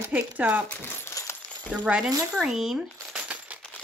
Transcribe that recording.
I picked up the red and the green.